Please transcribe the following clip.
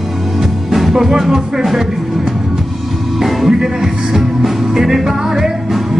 But one more thing, baby. You can ask anybody.